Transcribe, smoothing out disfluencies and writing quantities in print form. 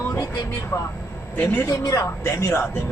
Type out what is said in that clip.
Nuri Demirbağ. Demir? Demirağ. Demirağ.